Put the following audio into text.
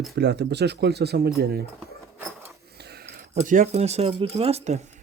Пиляти, бо це ж кольця самодільні. От як вони себе будуть вести?